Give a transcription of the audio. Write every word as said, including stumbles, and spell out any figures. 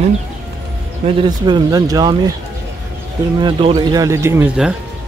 Medrese bölümünden cami bölümüne doğru ilerlediğimizde.